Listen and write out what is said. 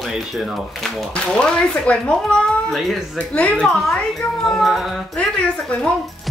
味算啦，好唔好啊？好啊，你食檸檬啦。你食，你買㗎嘛？你一定要食檸檬。